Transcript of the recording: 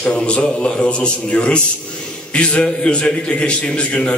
Başkanımıza Allah razı olsun diyoruz. Biz de özellikle geçtiğimiz günlerde